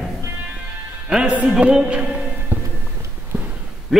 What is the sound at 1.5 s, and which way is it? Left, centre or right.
Music, centre.